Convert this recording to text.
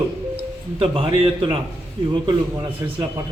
ఇంత భారీ ఎత్తున యువకులు మన సిరిసిల్ల పట్టణ.